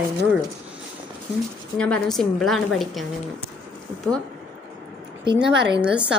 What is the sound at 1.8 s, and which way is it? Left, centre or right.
A woman's voice, centre.